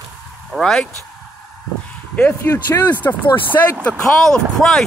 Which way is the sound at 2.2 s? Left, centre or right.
Left.